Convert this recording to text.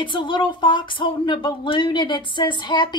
It's a little fox holding a balloon and it says happy